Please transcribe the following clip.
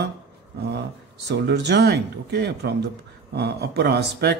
shoulder joint, okay, from the upper aspect.